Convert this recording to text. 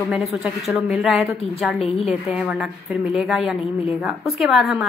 तो मैंने सोचा कि चलो मिल रहा है तो 3-4 ले ही लेते हैं, वरना फिर मिलेगा या नहीं मिलेगा। उसके बाद हम